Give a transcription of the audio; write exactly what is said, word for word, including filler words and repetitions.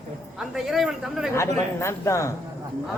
அந்த இறைவன் தண்டனை கொடுத்தார். தான்.